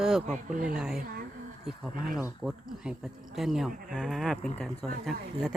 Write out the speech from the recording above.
อขอบคุณหลายๆ ที่เข้ามาหลอกกดให้ประจิม Channel ค่ะ เป็นการซอยทั้งเหลือ